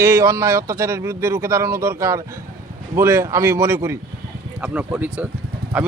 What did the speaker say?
এই অন্যায় অত্যাচারের বিরুদ্ধে রুখে দাঁড়ানো দরকার বলে আমি মনে করি। আপনার পরিচয়? আমি।